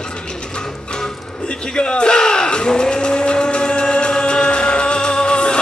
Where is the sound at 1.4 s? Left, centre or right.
Left.